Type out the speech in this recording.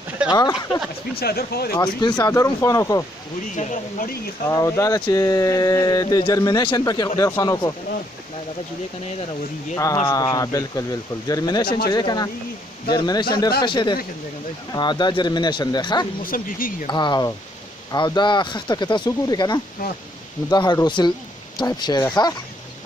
ها، سپین څادر خو سپین څادر هم خونو کو. او دا چې د جرمینیشن پکې ډېر خونو کو. دا دغه چې دی کنه، دا راوريږي. بالکل بالکل، جرمینیشن چې دی کنه، جرمینیشن ډېر ښه شی دی. دا جرمینیشن دی ښه. موسم کې کیږي. او دا خښته که تاسو وګورئ کنه، نو دا هایدروسیل ټایپ شی دی ښه.